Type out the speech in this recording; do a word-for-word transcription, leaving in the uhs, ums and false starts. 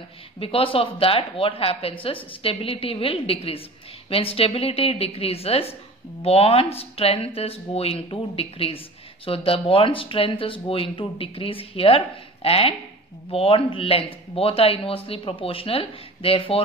Because of that, what happens is stability will decrease. When stability decreases, bond strength is going to decrease. So the bond strength is going to decrease here, and bond length, both are inversely proportional. Therefore,